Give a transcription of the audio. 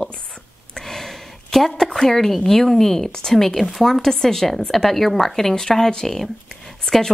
Get the clarity you need to make informed decisions about your marketing strategy. Schedule